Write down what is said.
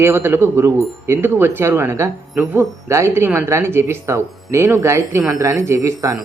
దేవతలకు గురువు. ఎందుకు వచ్చారు అనగా, నువ్వు గాయత్రి మంత్రాన్ని జపిస్తావు, నేను గాయత్రి మంత్రాన్ని జపిస్తాను.